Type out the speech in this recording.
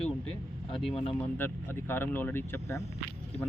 ఉంటే అది మనం అందరు అధికారంలో ఆల్రెడీ చెప్పాం. మనం.